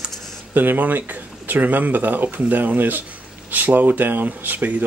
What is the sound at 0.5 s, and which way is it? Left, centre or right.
Speech, right.